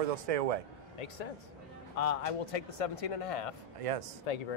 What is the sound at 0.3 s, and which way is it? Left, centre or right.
Speech, right.